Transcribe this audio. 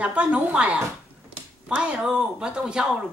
那搬农嘛呀，搬喽，把东销了。